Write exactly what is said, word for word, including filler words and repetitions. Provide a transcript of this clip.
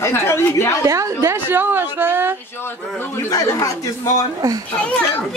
That, that's yours, fam. You got it hot this morning.